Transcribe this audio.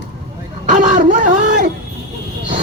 আমার মনে হয়।